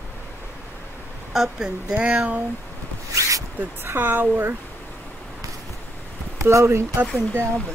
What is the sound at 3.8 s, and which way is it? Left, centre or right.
Speech, right.